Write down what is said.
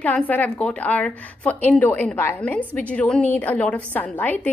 Plants that I've got are for indoor environments, which you don't need a lot of sunlight. They